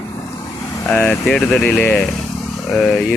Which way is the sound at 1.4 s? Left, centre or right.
Centre.